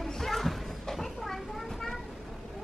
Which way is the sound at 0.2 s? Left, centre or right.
Centre.